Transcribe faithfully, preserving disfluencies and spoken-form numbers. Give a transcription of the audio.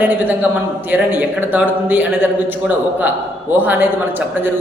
విధంగా మనం తీరాన్ని ఎక్కడ దాటుతుంది అనే దాని గురించి కూడా ఒక ఊహ అనేది మనం చెప్పడం జరుగుతుంది.